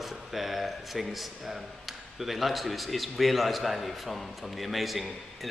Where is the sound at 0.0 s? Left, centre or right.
Centre.